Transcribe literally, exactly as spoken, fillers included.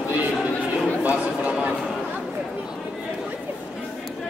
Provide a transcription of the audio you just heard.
Даниил, Басов Роман.